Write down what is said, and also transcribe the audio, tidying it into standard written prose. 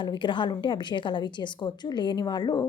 విగ్రహాలు ఉంటే అభిషేకాలు అవి చేసుకోవచ్చు. లేని వాళ్ళు.